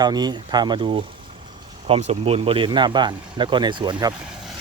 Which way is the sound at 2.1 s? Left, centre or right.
Right.